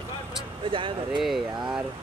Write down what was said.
अरे यार।